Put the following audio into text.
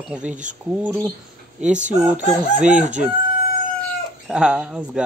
Com verde escuro. Esse outro que é um verde. Ah, os gatos.